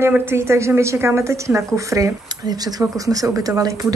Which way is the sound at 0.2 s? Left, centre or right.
Right.